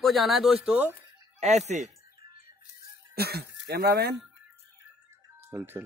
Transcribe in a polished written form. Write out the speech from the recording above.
को जाना है दोस्तों ऐसे। कैमरामैन चल चल।